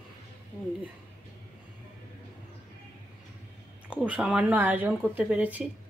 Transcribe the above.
খুব সামান্য আয়োজন করতে পেরেছি।